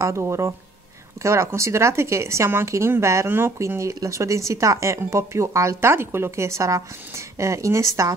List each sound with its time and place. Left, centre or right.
0.0 s speech: right
3.5 s speech: right